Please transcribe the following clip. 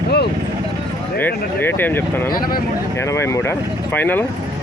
Rate ఏం చెప్తున్నాను? 83. Final?